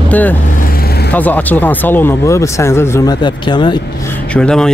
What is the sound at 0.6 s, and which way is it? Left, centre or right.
Vehicle, left.